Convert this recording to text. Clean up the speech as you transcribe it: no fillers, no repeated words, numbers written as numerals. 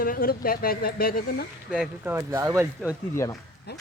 ബാക്കൊക്കെ. ബാക്കൊക്കെ പറ്റില്ല, അത് വലിച്ച് തിരിയണം.